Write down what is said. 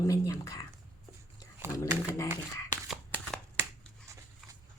แม่นยำค่ะ เรามาเริ่มกันได้เลยค่ะ